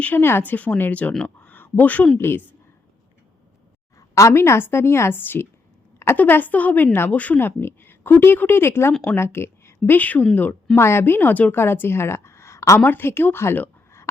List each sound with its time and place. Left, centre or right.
0.2 s speech: left
0.5 s a woman's voice: left
1.4 s a sound: left
2.1 s speech: left
4.1 s a woman's voice: left
10.8 s speech: left
11.5 s a woman's voice: left
12.8 s speech: left